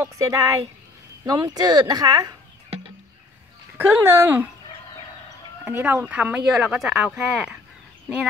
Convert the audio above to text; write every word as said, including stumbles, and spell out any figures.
เสียดาย นมจืดนะคะ ครึ่งหนึ่ง อันนี้เราทำไม่เยอะเราก็จะเอาแค่ นี่นะ